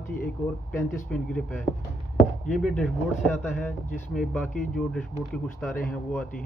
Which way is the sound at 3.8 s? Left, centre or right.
Left.